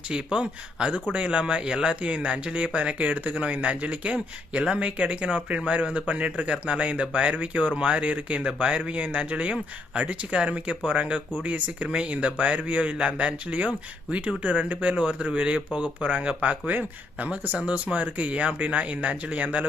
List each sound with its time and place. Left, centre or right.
0.1 s speech: centre